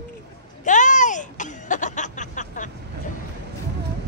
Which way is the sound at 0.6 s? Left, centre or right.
Left.